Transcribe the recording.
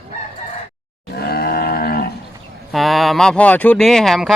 มาพอชุดนี้แหมครับ